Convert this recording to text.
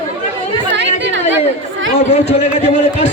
ও বউ চলে গেছে বলে। কার?